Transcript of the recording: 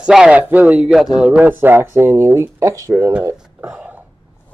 Saw that, Philly. You got the Red Sox in Elite Extra tonight.